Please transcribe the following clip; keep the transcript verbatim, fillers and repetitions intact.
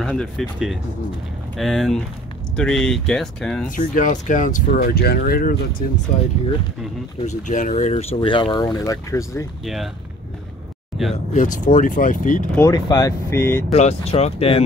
one hundred fifty. Mm-hmm. And three gas cans. Three gas cans for our generator that's inside here. Mm-hmm. There's a generator, so we have our own electricity. Yeah. Yeah. It's forty-five feet. forty-five feet plus truck, then.